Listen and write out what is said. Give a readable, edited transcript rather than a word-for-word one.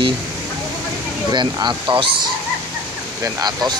Grand Atos. Grand Atos.